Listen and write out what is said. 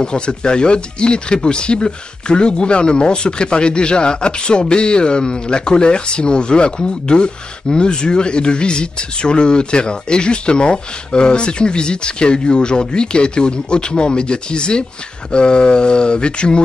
Donc en cette période, il est très possible que le gouvernement se préparait déjà à absorber la colère, si l'on veut, à coup de mesures et de visites sur le terrain. Et justement, c'est une visite qui a eu lieu aujourd'hui, qui a été hautement médiatisée, vêtue.